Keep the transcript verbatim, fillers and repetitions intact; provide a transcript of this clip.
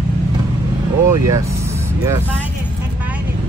Oh, yes, yes.